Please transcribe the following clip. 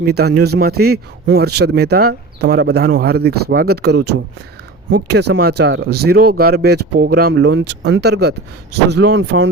સ્મિતા ન્યૂઝમાંથી હું હર્ષદ મહેતા તમારા બધાનું હાર્દિક સ્વાગત કરું છું. મુખ્ય સમાચાર: zero garbage programme launch અંતર્ગત સુઝલોન.